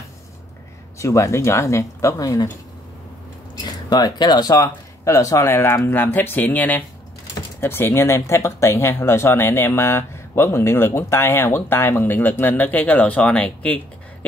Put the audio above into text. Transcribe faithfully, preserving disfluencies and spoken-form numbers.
Siêu bền đứa nhỏ anh em, tốt đó anh em. Rồi cái lò xo, cái lò xo này làm làm thép xịn nha anh em, thép xịn nha anh em, thép bất tiện ha. Lò xo này anh em quấn bằng điện lực, quấn tay ha, quấn tay bằng điện lực nên nó cái cái lò xo này cái.